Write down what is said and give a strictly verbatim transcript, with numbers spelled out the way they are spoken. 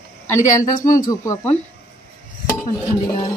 आणि त्यानंतरच मग झोपू आपण. पण थंडी गार.